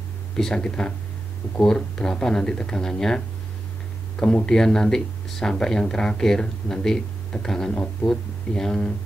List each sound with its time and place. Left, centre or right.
0.4 s speech: centre
4.2 s speech: centre
7.7 s speech: centre
8.1 s speech: centre